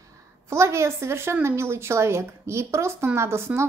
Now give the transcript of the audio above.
Флавия совершенно милый человек, ей просто надо снова.